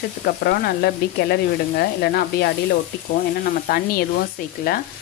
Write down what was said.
அதுக்கப்புறம் நல்லா இப்படி கிளறி விடுங்க, இல்லைன்னா அப்படியே அடியில் ஒட்டிக்கும். ஏன்னா நம்ம தண்ணி எதுவும் சேர்க்கல.